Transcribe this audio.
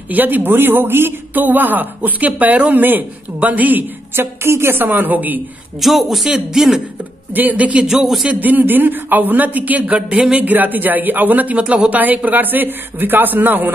यदि बुरी होगी तो वह उसके पैरों में बंधी चक्की के समान होगी, जो उसे दिन, देखिए, जो उसे दिन दिन अवनति के गड्ढे में गिराती जाएगी। अवनति मतलब होता है एक प्रकार से विकास ना होना।